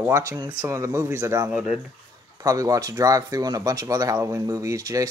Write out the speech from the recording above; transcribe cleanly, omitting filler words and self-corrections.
Watching some of the movies I downloaded. Probably watch Drive-Thru and a bunch of other Halloween movies.